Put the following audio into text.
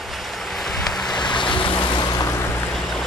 (no speech)